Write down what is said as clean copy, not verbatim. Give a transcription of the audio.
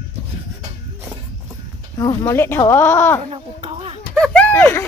Ồ, mà liệt thở. Nó cũng có à.